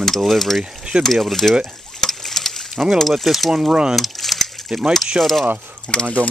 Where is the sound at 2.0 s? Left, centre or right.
Centre.